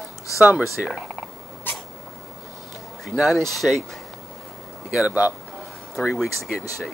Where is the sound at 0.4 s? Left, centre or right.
Centre.